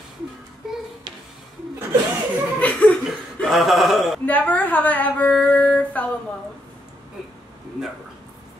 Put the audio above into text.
Never have I ever fell in love. Never.